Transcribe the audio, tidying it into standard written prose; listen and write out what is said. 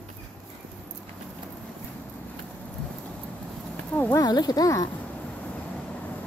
Oh wow, look at that.